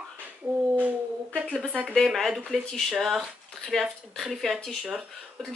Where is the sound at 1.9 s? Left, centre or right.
Centre.